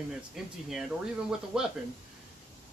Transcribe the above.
Minutes empty hand or even with a weapon.